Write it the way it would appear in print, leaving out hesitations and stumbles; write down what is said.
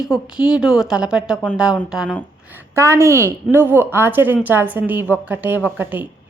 నీకు కీడు తలపెట్టకుండా ఉంటాను. కానీ నువ్వు ఆచరించాల్సింది ఒక్కటే ఒక్కటి.